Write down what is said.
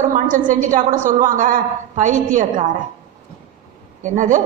ஒரு மனுஷன் செஞ்சிட்டா கூட சொல்லுவாங்க, பைத்தியக்காரன். என்னது?